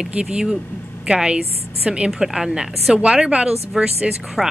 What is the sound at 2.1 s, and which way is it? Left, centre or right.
Speech, centre.